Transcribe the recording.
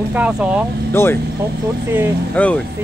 092 โดย 604 เออ